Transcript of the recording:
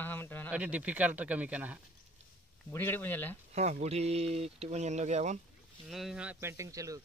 ᱟᱹᱰᱤ ᱰᱤᱯᱷᱤᱠᱟᱞᱴ ᱠᱟᱹᱢᱤ ᱠᱟᱱᱟ ᱦᱟᱸᱜ᱾ ᱵᱩᱲᱦᱤ ᱠᱟᱹᱴᱤᱡ ᱵᱚᱱ ᱧᱮᱞᱟ᱾ ᱦᱮᱸ, ᱵᱩᱲᱦᱤ ᱠᱟᱹᱴᱤᱡ ᱵᱚᱱ ᱧᱮᱞ ᱧᱚᱜᱮᱭᱟ ᱵᱚᱱ᱾ ᱱᱩᱭ ᱦᱟᱸᱜ ᱯᱮᱱᱴᱤᱝ ᱪᱟᱹᱞᱩ᱾